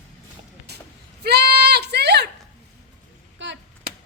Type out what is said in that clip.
Flag salute! Cut.